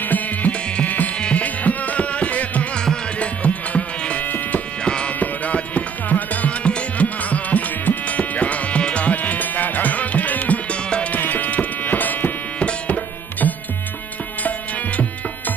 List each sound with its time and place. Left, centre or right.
0.8 s insect: left
3.2 s music: left
4.8 s music: left
5.2 s music: left
10.7 s mosquito: left
11.1 s a sound: left
12.8 s music: left